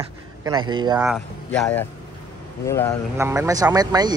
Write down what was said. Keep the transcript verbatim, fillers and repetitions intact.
Cái này thì à, dài rồi, như là năm mét mấy sáu mét mấy gì.